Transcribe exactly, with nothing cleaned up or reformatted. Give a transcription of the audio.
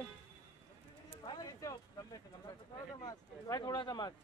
भाई कैसे हो? लंबे से लंबे से भाई थोड़ा सा मास्क।